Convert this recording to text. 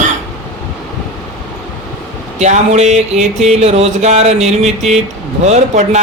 त्यामुळे येथील रोजगार निर्मितीत भर पडणार.